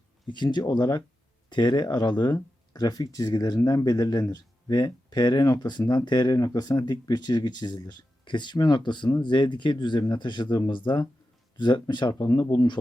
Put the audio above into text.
İkinci olarak TR aralığı grafik çizgilerinden belirlenir ve PR noktasından TR noktasına dik bir çizgi çizilir. Kesişme noktasını Z dikey düzlemine taşıdığımızda düzeltme çarpanını bulmuş.